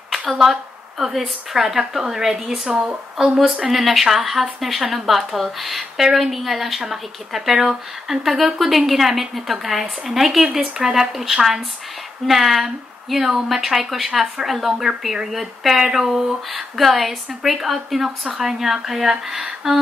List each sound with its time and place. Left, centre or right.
0.3 s a woman's voice: centre
2.7 s a woman's voice: right
3.3 s a woman's voice: centre